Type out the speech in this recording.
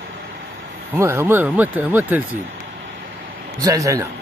هما التالتين زعزعنا.